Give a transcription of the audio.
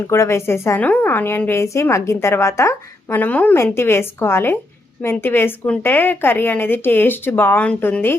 కూడా వేసేసాను. ఆనియన్ వేసి మగ్గిన తర్వాత మనము మెంతి వేసుకోవాలి. మెంతి వేసుకుంటే కర్రీ అనేది టేస్ట్ బాగుంటుంది.